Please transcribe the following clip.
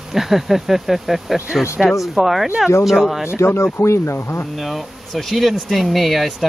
So that's far enough, John. Still no queen though, huh? No. So she didn't sting me. I stung